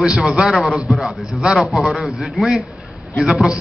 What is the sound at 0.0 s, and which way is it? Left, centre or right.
A man's voice, centre.